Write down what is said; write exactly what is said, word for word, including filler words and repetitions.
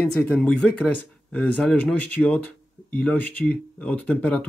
Więcej ten mój wykres w zależności od ilości, od temperatury.